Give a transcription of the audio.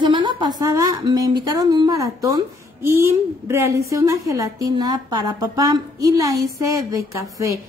La semana pasada me invitaron a un maratón y realicé una gelatina para papá y la hice de café.